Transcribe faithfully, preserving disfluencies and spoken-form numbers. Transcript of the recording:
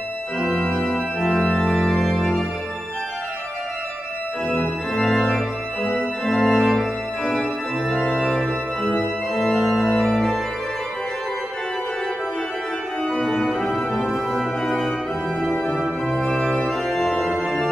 (no speech)